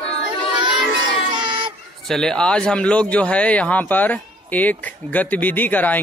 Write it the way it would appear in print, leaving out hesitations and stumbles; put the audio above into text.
चले, आज हम लोग जो है यहाँ पर एक गतिविधि कराएंगे।